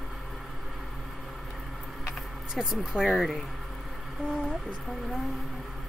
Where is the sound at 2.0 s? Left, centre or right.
Centre.